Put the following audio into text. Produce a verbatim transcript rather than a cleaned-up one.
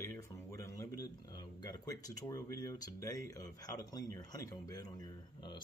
Here from Wood Unlimited. Uh, we've got a quick tutorial video today of how to clean your honeycomb bed on your uh,